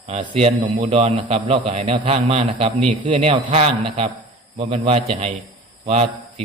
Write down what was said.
เซียนหนุ่มอุดรนะครับเราก็ให้แนวทางมานะครับ นี่คือแนวทางนะครับบ่แม่นว่าจะให้ว่าสิ